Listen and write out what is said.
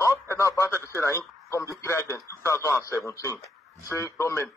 Now Obaseki say na him come the president 2017. Say government.